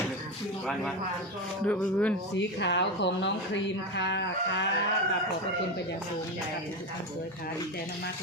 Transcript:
วันวัน ดูพื้น สีขาวของน้องครีมค่ะค่ะกราบขอบพระคุณเป็นอย่างสูงนะคะคุณสุภาพสวยค่ะดีใจมากๆ